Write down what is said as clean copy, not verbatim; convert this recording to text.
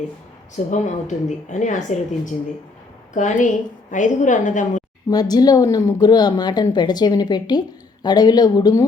శుభం అవుతుంది అని ఆశీర్వదించింది. కానీ ఐదుగురు అన్నదమ్ములు మధ్యలో ఉన్న ముగ్గురు ఆ మాటను పెడచెవిన పెట్టి అడవిలో ఉడుము.